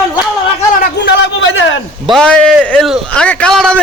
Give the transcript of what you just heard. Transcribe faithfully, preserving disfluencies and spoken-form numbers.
লাল কালাটা কোনটা লাগবো ভাই দেন। ভাই, এ- আগে কালাটা।